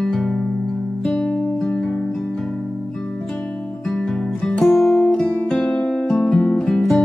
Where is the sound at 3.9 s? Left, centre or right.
Centre.